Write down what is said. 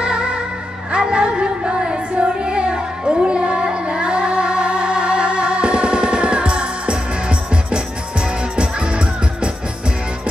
I love you, my Sonia, ooh la la.